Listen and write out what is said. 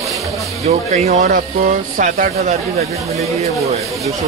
जो कहीं और आपको 7-8 हज़ार की जैकेट मिलेगी, ये वो है जो।